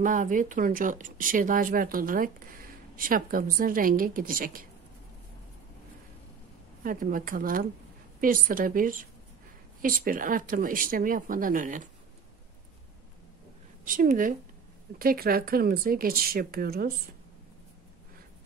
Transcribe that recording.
Mavi, turuncu, lacivert olarak şapkamızın rengi gidecek. Hadi bakalım. Bir sıra bir, hiçbir artırma işlemi yapmadan örelim. Şimdi tekrar kırmızıya geçiş yapıyoruz.